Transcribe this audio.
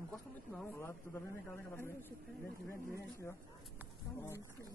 Não gosta muito não. Lá, toda vez vem cá, vem cá. Vem aqui, vem aqui, vem aqui, ó.